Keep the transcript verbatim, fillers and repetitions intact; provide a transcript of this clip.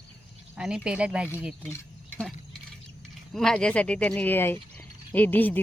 आणि पेल्यात भाजी घेतली. माझ्यासाठी त्यांनी हे- ही डिश दिली.